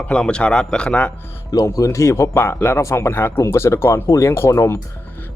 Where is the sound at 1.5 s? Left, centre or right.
Left.